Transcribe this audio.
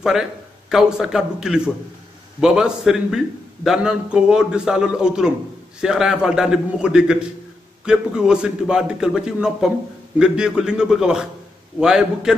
Fare kaw sa kàddu kilifa. Booba sëriñ bi daan nañ ko woo di sàllalu aw turam. Cheikh Ibrahima Fall daan ne bu ma ko déggati, képp kuy woo Sëñ Tuubaa dikkal ba ci noppam nga dee ko li nga bëgg a wax, waaye bu kenn.